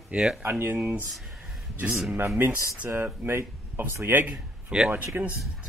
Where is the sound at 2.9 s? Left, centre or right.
Right.